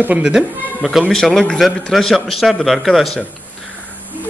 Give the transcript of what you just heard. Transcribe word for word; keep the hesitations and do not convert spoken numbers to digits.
Yapın dedim. Bakalım inşallah güzel bir tıraş yapmışlardır arkadaşlar.